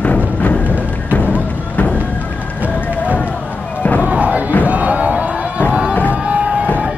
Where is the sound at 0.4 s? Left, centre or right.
Left.